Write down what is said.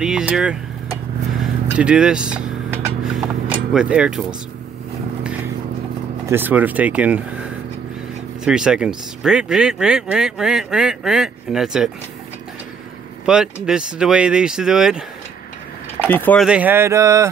Easier to do this with Airtools. This would have taken 3 seconds. And that's it. But this is the way they used to do it before they had